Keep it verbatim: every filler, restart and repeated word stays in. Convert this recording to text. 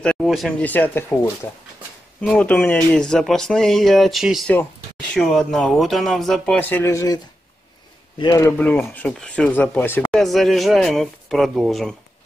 Это восемь десятых вольта. Ну вот у меня есть запасные, я очистил. Еще одна, вот она в запасе лежит. Я люблю, чтобы все в запасе. Сейчас заряжаем и продолжим.